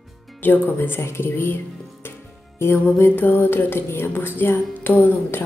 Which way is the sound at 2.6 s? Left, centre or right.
Left.